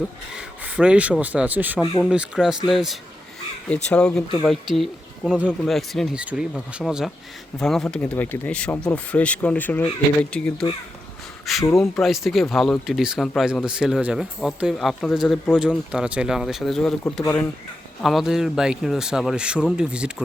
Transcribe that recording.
Fresh অবস্থায় আছে, সম্পূর্ণ স্ক্র্যাচলেস। এছাড়াও কিন্তু বাইকটি কোনো ধরনের কোনো অ্যাক্সিডেন্ট হিস্টোরি বা ঘষা মাজা ভাঙা ফাটা কিন্তু বাইকটি নেই। সম্পূর্ণ ফ্রেশ কন্ডিশনের এই বাইকটি কিন্তু শোরুম প্রাইস থেকে ভালো একটি ডিসকাউন্ট প্রাইসের মধ্যে সেল হয়ে যাবে। অতএব আপনাদের যাদের প্রয়োজন, তারা চাইলে আমাদের সাথে যোগাযোগ করতে পারেন। আমাদের বাইক নিউজ সাভারের শোরুমটি ভিজিট।